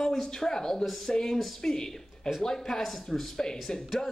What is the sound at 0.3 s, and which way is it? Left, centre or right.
A man's voice, left.